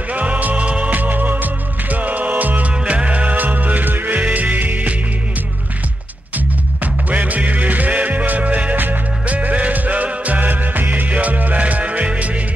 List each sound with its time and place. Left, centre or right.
0.1 s music: right
2.7 s music: centre
6.3 s music: right